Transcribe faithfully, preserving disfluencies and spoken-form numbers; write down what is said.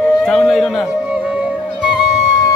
चाउनला 일어나.